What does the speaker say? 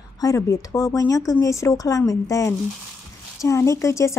ហើយរបៀបធ្វើវិញគឺងាយស្រួលខ្លាំងមែនទែន។ ចានេះគឺជា